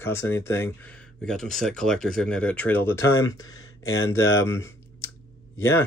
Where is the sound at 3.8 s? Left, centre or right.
Left.